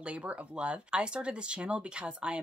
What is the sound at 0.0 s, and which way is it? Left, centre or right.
Speech, right.